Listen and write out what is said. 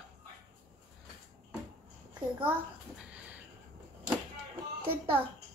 그거 됐다.